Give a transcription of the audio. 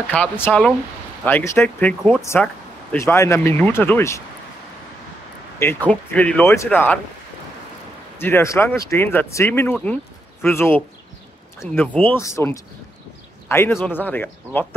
Kartenzahlung, reingesteckt, PIN-Code, zack. Ich war in einer Minute durch. Ich guck mir die Leute da an, die in der Schlange stehen seit 10 Minuten für so eine Wurst und eine so eine Sache, Digga. What the